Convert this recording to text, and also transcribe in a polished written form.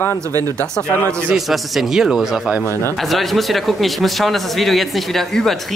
Waren. So, wenn du das auf einmal so siehst, was ist denn hier los auf einmal, ne? Also Leute, ich muss wieder gucken, ich muss schauen, dass das Video jetzt nicht wieder übertrieben